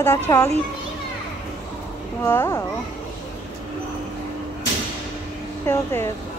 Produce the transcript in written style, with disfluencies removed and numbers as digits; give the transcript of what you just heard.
That trolley. Wow. Tilted.